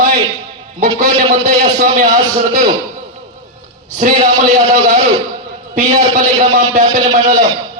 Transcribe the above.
ముక్కోటి ముద్దయ్య స్వామి ఆశీస్సులతో శ్రీరాములు యాదవ్ గారు, పిఆర్పల్లి గ్రామం, ప్యాపిలి మండలం.